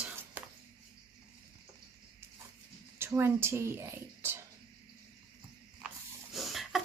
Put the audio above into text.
28.